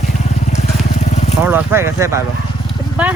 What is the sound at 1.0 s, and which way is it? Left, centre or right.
Vehicle, left.